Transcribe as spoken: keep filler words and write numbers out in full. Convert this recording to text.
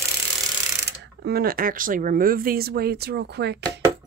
I'm gonna actually remove these weights real quick.